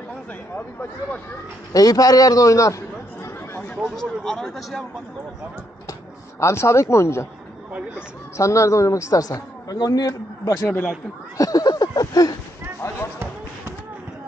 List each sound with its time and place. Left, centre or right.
0.6 s speech: left
1.7 s a man's voice: left
3.7 s speech: centre
6.4 s speech: left
8.4 s a man's voice: left
11.3 s a sound: left
12.8 s basketball bounce: left